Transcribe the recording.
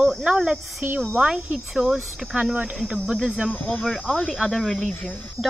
Now let's see why he chose to convert into Buddhism over all the other religions.